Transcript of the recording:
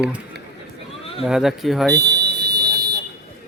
দেখা যাক কি হয়।